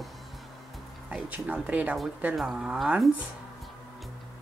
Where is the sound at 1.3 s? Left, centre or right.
Centre.